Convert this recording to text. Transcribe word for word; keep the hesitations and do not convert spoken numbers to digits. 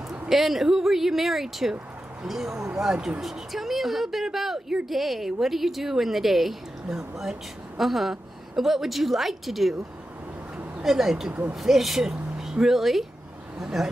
And who were you married to? Leo Rogers. Tell me a little bit about your day. What do you do in the day? Not much. Uh-huh. And what would you like to do? I'd like to go fishing. Really? I